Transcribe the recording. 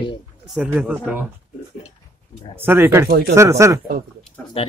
Sir, sir, ಈ ಕಡೆ sir, sir.